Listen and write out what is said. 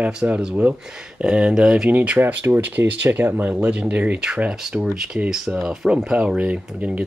Traps out as well. And if you need trap storage case, check out my legendary trap storage case from PowerA. You're going to get